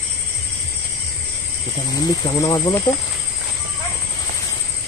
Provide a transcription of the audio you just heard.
এটা মেনলি কেমন আওয়াজ বলো তো?